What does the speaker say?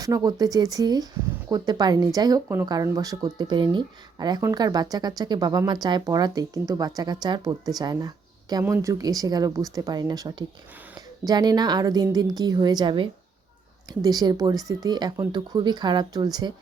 করতে চেয়েছি, করতে পারিনি, যাই হোক কোনো কারণবশত করতে পারিনি। আর এখনকার বাচ্চা কাচ্চাকে বাবা মা চায় পড়াতে, কিন্তু বাচ্চা কাচ্চা আর পড়তে চায় না। কেমন যুগ এসে গেল বুঝতে পারি না সঠিক। জানি না আরও দিন দিন কী হয়ে যাবে। দেশের পরিস্থিতি এখন তো খুবই খারাপ চলছে।